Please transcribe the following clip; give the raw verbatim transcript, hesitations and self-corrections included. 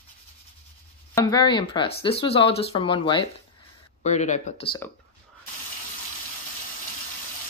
I'm very impressed. This was all just from one wipe. Where did I put the soap?